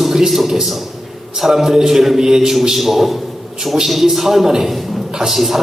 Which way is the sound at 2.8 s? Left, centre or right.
Centre.